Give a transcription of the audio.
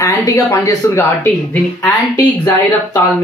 యాంటీగా పనిచేస్తుంది కాబట్టి దీన్ని యాంటీ జైరప్థాల్మిక్.